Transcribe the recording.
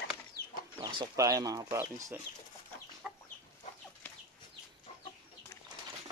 Pasok tayo mga province.